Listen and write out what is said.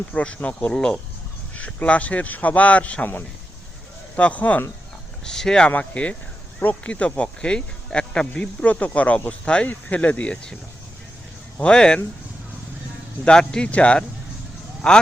প্রশ্ন করলো ক্লাসের সবার সামনে, তখন সে আমাকে প্রকৃতপক্ষেই একটা বিব্রতকর অবস্থায় ফেলে দিয়েছিল। When the teacher.